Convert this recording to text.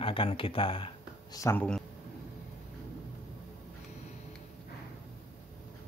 Akan kita sambung.